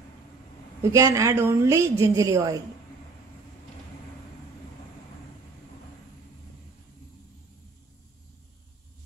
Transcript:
You can add only gingelly oil.